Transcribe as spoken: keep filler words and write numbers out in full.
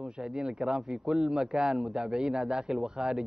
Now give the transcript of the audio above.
مشاهدينا الكرام في كل مكان، متابعينا داخل وخارج.